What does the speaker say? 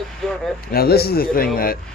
Now, this is the thing that